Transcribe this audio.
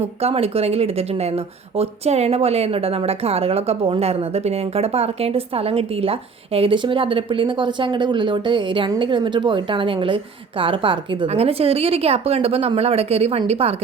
3/4 മണിക്കൂറെങ്കിലും എടുത്തിട്ടുണ്ടായിരുന്നു. ഒച്ച അഴയണ പോലെയായിരുന്നു കേട്ടോ നമ്മുടെ കാറുകളൊക്കെ പോകണ്ടായിരുന്നത്. പിന്നെ ഞങ്ങൾക്ക് അവിടെ പാർക്ക് ചെയ്യാനായിട്ട് സ്ഥലം കിട്ടിയില്ല. ഏകദേശം ഒരു അതിരപ്പള്ളിയിൽ നിന്ന് കുറച്ച് അങ്ങോട്ട് ഉള്ളിലോട്ട് 2 കിലോമീറ്റർ പോയിട്ടാണ് ഞങ്ങൾ കാറ് പാർക്ക് ചെയ്തത്. അങ്ങനെ ചെറിയൊരു ഗ്യാപ്പ് കണ്ടപ്പോൾ നമ്മൾ അവിടെ കയറി വണ്ടി പാർക്ക്.